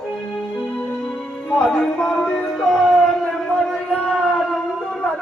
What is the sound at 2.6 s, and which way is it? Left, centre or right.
Howl, centre.